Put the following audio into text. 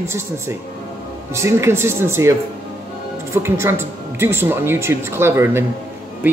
Consistency. You see the consistency of fucking trying to do something on YouTube that's clever and then